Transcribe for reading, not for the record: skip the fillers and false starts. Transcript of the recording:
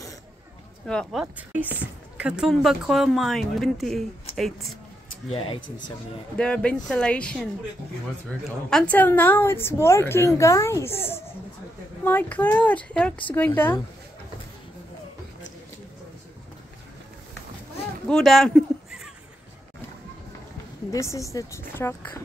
What? Katoomba coal mine, 78. Yeah, 1878. Their ventilation. Oh, it's very cold. Until now, it's working, guys. My God, Eric's going down. Go down. This is the truck.